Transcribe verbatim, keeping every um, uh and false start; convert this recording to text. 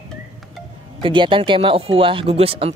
Kegiatan Kemah Ukhuwah Gugus.